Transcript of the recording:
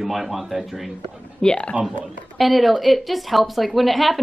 You might want that drain plugged. Yeah. Unplugged. And it just helps, like when it happened.